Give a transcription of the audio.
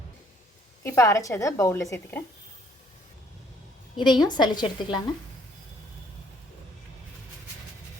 இப்போ அரைச்சதை பவுலில் சேர்த்துக்கிறேன். இதையும் சலிச்சு எடுத்துக்கலாங்க.